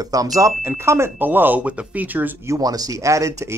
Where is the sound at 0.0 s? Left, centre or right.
Right.